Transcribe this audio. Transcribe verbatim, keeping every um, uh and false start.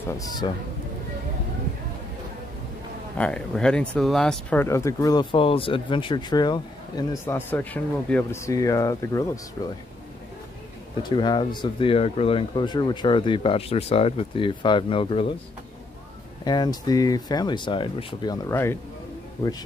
Us, so. All right, we're heading to the last part of the Gorilla Falls Adventure Trail. In this last section, we'll be able to see uh, the gorillas, really. The two halves of the uh, gorilla enclosure, which are the bachelor side with the five male gorillas, and the family side, which will be on the right, which